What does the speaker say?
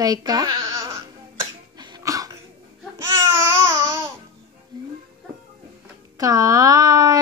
Laika? Car.